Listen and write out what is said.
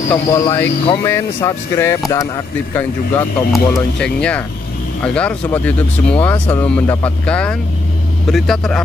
Tombol like, comment, subscribe, dan aktifkan juga tombol loncengnya agar sobat YouTube semua selalu mendapatkan berita terupdate.